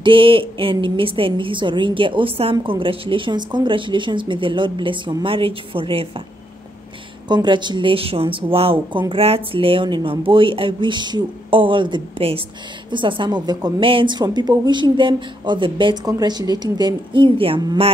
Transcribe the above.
Day and Mr. and Mrs. Waruinge, awesome, congratulations, congratulations, may the Lord bless your marriage forever. Congratulations, wow, congrats Leon and Wambui, I wish you all the best. Those are some of the comments from people wishing them all the best, congratulating them in their marriage.